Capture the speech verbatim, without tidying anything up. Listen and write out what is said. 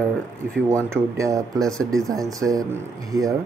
If you want to uh, place a designs um, here.